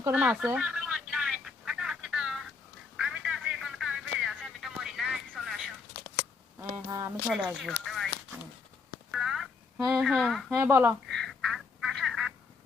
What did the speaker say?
করে আছে। হ্যাঁ হ্যাঁ, আমি চলে আসবো। হ্যাঁ হ্যাঁ হ্যাঁ, বলো।